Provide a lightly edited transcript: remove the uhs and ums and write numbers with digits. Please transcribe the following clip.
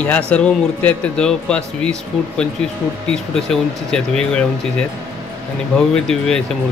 ह्या सर्व मूर्ती आहेत त्या जवळपास 20 फूट, 25 फूट, 30 फूट अशा उंचीच्या आहेत, वेगवेगळ्या उंचीच्या आहेत आणि भव्य दिव्य अशा मूर्ती.